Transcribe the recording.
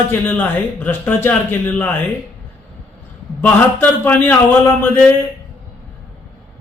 केलेला आहे, भ्रष्टाचार केलेला आहे. 72 पानी अहवालामध्ये.